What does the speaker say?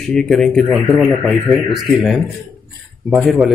ये करें कि जो अंदर वाला पाइप है उसकी लेंथ बाहर वाले।